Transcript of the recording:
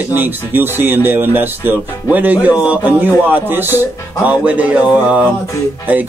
Techniques that you'll see in there, and that's still, whether you're a new artist or whether you're a